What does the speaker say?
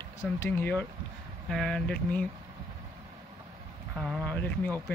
something here, and let me open.